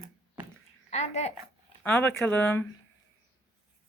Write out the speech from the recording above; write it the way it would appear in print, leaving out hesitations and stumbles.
Adı. Al bakalım.